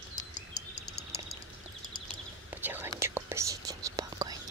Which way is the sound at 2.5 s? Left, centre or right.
Centre.